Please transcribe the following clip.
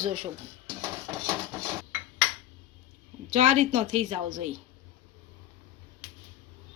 જોશો. જો આ રીતનો થઈ જાવ જોઈએ.